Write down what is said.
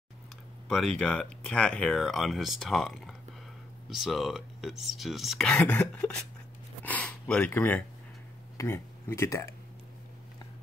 Buddy got cat hair on his tongue. So it's just kind of... Buddy, come here. Come here. Let me get that.